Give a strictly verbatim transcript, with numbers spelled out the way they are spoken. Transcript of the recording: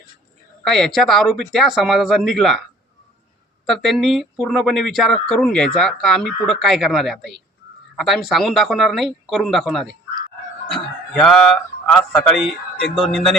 का याच्यात आरोपी त्या समाजाचा निघाला तर त्यांनी पूर्णपणे विचार करून घ्यायचा का आम्ही पुढं काय करणार आहे. आता हे आता आम्ही सांगून दाखवणार नाही, करून दाखवणार आहे. ह्या आज सकाळी एक दोन निंदनीय.